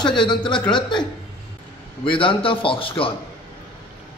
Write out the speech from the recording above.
जनतेला कळत नाही? वेदांता फॉक्सकॉन.